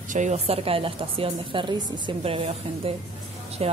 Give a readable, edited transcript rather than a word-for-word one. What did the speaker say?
Yo vivo cerca de la estación de ferries y siempre veo gente.